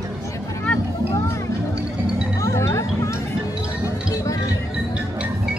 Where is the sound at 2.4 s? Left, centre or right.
Left.